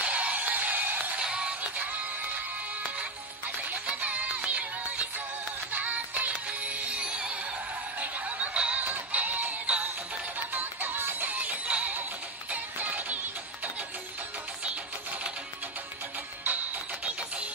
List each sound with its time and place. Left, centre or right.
0.0 s music: right
1.2 s music: right
3.4 s music: right
8.8 s music: right